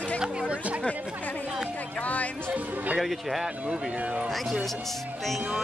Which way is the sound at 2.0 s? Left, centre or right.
Left.